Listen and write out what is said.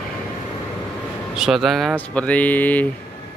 Suasana seperti.